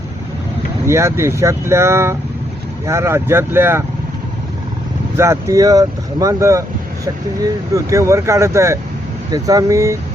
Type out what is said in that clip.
या देशातल्या, या राज्यातल्या जातीय धर्मांध शक्तीची डोके वर काढत आहे, त्याचा मी.